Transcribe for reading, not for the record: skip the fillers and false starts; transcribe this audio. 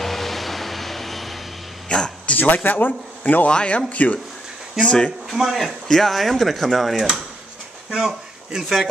Yeah, did you like that one? No, I am cute. You know what? See? Come on in. Yeah, I am going to come on in. You know, in fact,